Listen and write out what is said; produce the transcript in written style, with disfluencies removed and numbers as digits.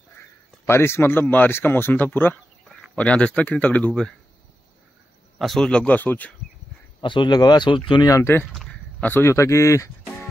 बारिश मतलब बारिश का मौसम था पूरा, और यहाँ देखता कितनी तगड़ी धूप है। असोज लग गया, असोज असोज लगा हुआ है। असोज जो नहीं जानते, असोज होता कि।